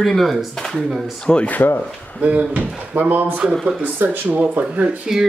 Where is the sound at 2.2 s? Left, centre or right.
Right.